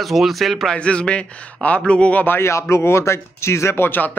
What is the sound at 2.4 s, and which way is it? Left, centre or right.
Speech, left.